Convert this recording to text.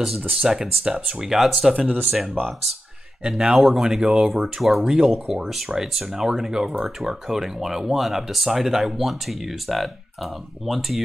This is the second step. So we got stuff into the sandbox, and now we're going to go over to our real course, right? So now we're going to go over to our Coding 101. I've decided I want to use that,